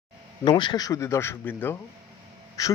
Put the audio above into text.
নমস্কার সুধী দর্শকবৃন্দ।